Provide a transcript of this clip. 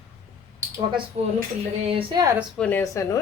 ఒక స్పూను ఫుల్గా వేసి అర స్పూన్ వేసాను.